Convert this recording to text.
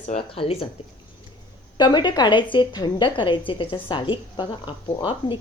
वेळा खाल्ली जाते. टोमॅटो काढायचे, थंड करायचे, त्याच्या साली बघा आपोआप.